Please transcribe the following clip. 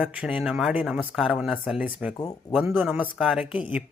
ಪ್ರದಕ್ಷಿಣೆಯನ್ನು ಮಾಡಿ ನಮಸ್ಕಾರವನ್ನು ಸಲ್ಲಿಸಬೇಕು. ಒಂದು ನಮಸ್ಕಾರಕ್ಕೆ.